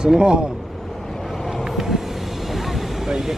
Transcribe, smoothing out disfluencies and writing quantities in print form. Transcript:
Sono.